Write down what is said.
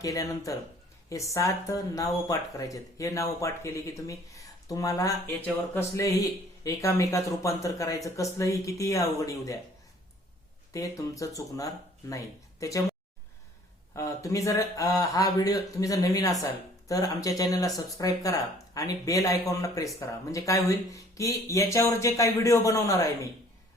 केल्यानंतर हे सात नावं पाठ करायचे. हे नावं पाठ केले की तुम्हाला याच्यावर कसलेही एकामेकात रूपांतर करायचं, कसलंही कितीही अवघड येऊ द्या, ते तुमचं चुकणार नाही. त्याच्यामुळे तुम्ही जर हा व्हिडिओ तुम्ही जर नवीन असाल तर आमच्या चॅनलला सबस्क्राईब करा आणि बेल आयकॉनला प्रेस करा. म्हणजे काय होईल की याच्यावर जे काही व्हिडिओ बनवणार आहे मी.